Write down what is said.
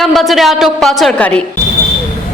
বাজারে আটক পাচারকারী।